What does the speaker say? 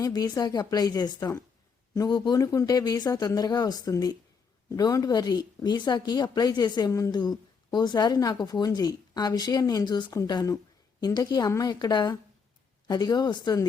వీసాకి apply చేస్తాం. నువ్వు పూనుకుంటే visa తొందరగా వస్తుంది. Don't worry, వీసాకి apply చేసే ముందు ఓసారి నాకు ఫోన్ చెయ్యి. ఆ విషయం నేను చూసుకుంటాను. ఇంతకీ అమ్మ ఎక్కడా? అదిగో వస్తుంది.